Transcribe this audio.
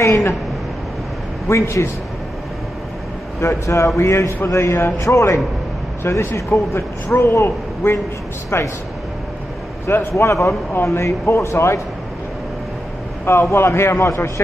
Main winches that we use for the trawling. So this is called the trawl winch space. So that's one of them on the port side. While I'm here, I might as well show